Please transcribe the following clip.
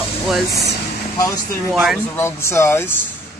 Was Power steering belt was the wrong size.